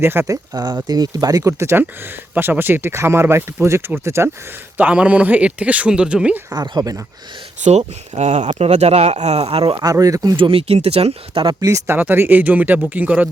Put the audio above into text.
দেখাতে। তিনি একটি বাড়ি করতে চান, পাশাপাশি একটি খামার বা একটি প্রজেক্ট করতে চান। তো আমার মনে হয় এর থেকে সুন্দর জমি আর হবে না। সো আপনারা যারা আরও এরকম জমি কিনতে চান, তারা প্লিজ তাড়াতাড়ি এই জমিটা বুকিং করার।